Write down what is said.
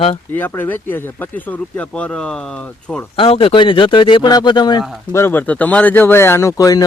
એ આપણે વેચીએ છીએ 2500 રૂપિયા પર છોડ. હા, ઓકે, કોઈને જોતો હોય તો એ પણ આપો તમે, બરોબર. તો તમારે જો ભાઈ આનું કોઈને.